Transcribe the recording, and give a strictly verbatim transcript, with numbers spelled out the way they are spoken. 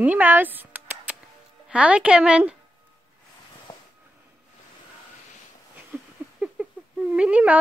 Minnie Maus. Haare kämmen. Minnie Maus.